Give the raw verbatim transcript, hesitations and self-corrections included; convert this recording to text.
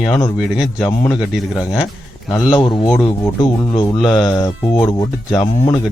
ஒரு வீடுங்க, ஜம்முன்னு கட்டியிருக்கிறாங்க. நல்ல ஒரு ஓடு போட்டு உள்ள உள்ள பூவோடு போட்டு ஜம்முன்னு கட்டி.